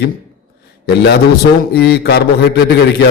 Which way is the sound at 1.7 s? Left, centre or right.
Left.